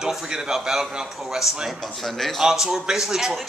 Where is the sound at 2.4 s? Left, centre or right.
Centre.